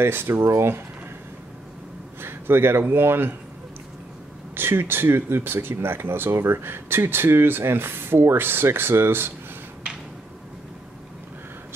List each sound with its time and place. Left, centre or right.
0.0 s speech: right
2.2 s speech: right
4.6 s speech: right